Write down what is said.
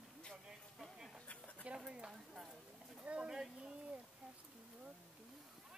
Get over your own pride. Oh yeah, pass you up, dude.